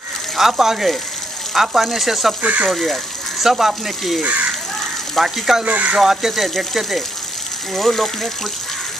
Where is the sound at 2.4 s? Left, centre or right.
Right.